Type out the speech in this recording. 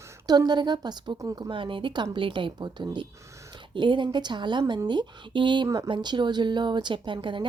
తొందరగా పసుపు కుంకుమ అనేది కంప్లీట్ అయిపోతుంది. లేదంటే చాలామంది ఈ మంచి రోజుల్లో చెప్పాను కదండి.